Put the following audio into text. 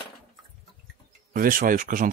Wyszła już korzonka.